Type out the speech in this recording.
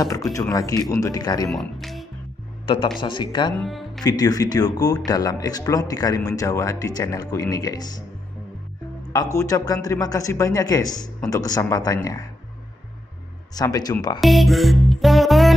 Berkunjung lagi untuk di Karimun. Tetap saksikan video-videoku dalam Explore di Karimunjawa di channelku ini guys. Aku ucapkan terima kasih banyak guys untuk kesempatannya. Sampai jumpa.